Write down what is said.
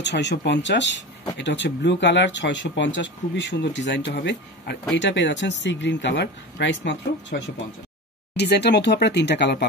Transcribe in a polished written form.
650। এটা হচ্ছে blue colour, 650, খুবই সুন্দর ডিজাইনটা হবে। আর এটা পেয়ে যাচ্ছেন sea green colour, price মাত্র 650। ডিজাইনটার মধ্যে আপনারা তিনটা কালার পাবেন।